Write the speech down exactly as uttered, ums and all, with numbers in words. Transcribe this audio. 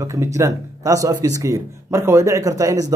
Kama jiraan, taasoo afkiisa ka yiri. Marka way dhici kartaa in.